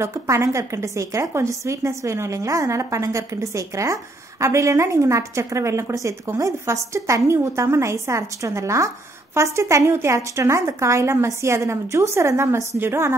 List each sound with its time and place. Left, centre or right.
0.0 s a woman's voice: right